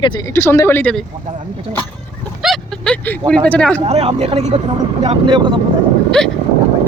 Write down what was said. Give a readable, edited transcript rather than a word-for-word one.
ঠিক আছে, একটু সন্ধে হলেই দেবে। কুড়ির পেছনে। আরে আপনি এখানে কি করছেন? আপনি।